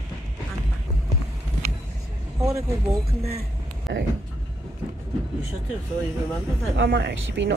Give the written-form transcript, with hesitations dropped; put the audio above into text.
And back. I want to go walking there. Oh. You should do, so you remember that. I might actually be not.